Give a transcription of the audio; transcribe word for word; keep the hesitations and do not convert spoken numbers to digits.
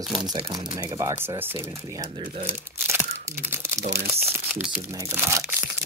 Ones that come in the mega box that I was saving for the end. They're the bonus exclusive mega box.